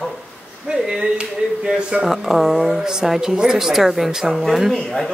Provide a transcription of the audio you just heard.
Uh-oh, Saji's disturbing someone.